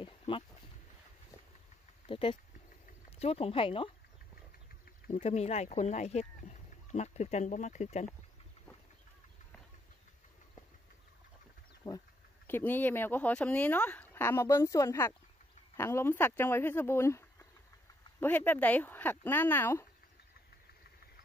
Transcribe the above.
มัก แล้วแต่สูตรของไผเนาะ มันก็มีหลายคนหลายเฮ็ด มักคือกัน บ่มักคือกัน คลิปนี้ยายแมวก็ขอส่ำนี้เนาะ พามาเบิ่งสวนผัก ทางหล่มสักจังหวัดเพชรบูรณ์ ว่าเฮ็ดแบบใดผักหน้าหนาว